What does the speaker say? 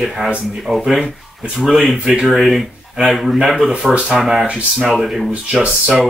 It has in the opening. It's really invigorating, and I remember the first time I actually smelled it, it was just so